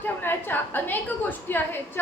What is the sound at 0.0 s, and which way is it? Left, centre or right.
A woman's voice, left.